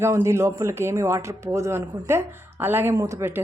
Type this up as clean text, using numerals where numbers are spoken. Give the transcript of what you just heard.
ఉంది, లోపలికి ఏమి వాటర్ పోదు అనుకుంటే అలాగే మూత పెట్టే.